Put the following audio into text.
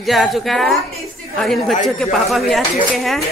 आ चुका है और इन बच्चों के पापा भी आ चुके हैं।